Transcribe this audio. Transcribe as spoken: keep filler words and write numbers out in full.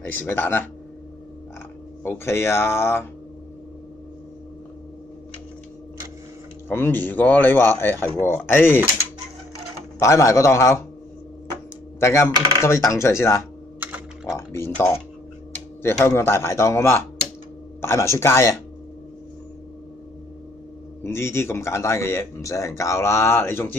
係時鬼蛋啦，啊，OK 啊。咁如果你話誒係喎，誒擺埋個檔口，突然間執啲凳出嚟先啊！哇，麵檔，即係香港大排檔咁啊，擺埋出街啊！呢啲咁簡單嘅嘢唔使人教啦，你總之。